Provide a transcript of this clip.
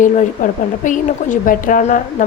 வேல் வழிபாடு பண்ணுறப்ப இன்னும் கொஞ்சம் பெட்டரான.